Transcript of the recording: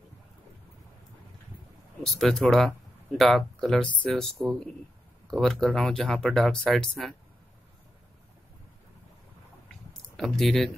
उस पर थोड़ा डार्क कलर से उसको कवर कर रहा हूँ जहाँ पर डार्क साइड्स हैं। अब धीरे।